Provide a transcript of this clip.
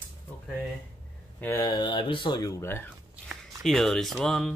Okay, I will show you right here is one.